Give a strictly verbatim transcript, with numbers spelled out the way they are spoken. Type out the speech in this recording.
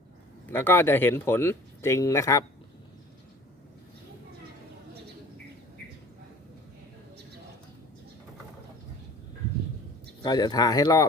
แล้วก็จะเห็นผลจริงนะครับ ก็จะทาให้รอบ